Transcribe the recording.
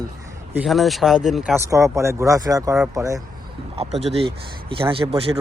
এখানে সারাদিন কাজ করার পরে, ঘোরাফেরা করার পরে আপনার যদি এখানে এসে বসে।